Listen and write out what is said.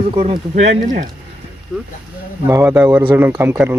भाऊ आता वर चढून काम करायला.